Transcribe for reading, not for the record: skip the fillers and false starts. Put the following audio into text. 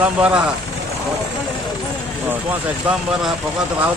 एकदम बरो आहा रिस्पॉन्स, एकदम बरो आहा. फकत राव.